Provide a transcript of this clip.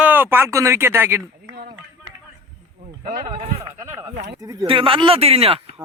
Palkunnu wicket ആക്കി. നല്ല തിരിഞ്ഞ.